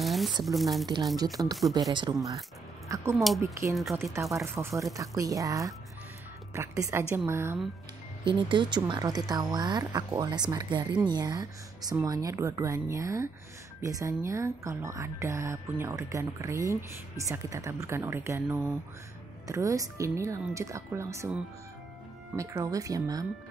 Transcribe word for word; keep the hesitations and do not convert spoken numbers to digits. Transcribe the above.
Sebelum nanti lanjut untuk beberes rumah, aku mau bikin roti tawar favorit aku ya. Praktis aja, Mam. Ini tuh cuma roti tawar, aku oles margarin ya. Semuanya dua-duanya. Biasanya kalau ada punya oregano kering, bisa kita taburkan oregano. Terus ini lanjut aku langsung microwave ya, Mam.